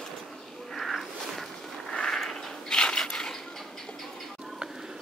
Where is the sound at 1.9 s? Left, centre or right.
Left.